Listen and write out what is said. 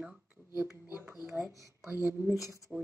क्योंकि अभी मेरे भैया है, भैया ने मेरे से फ़ोन।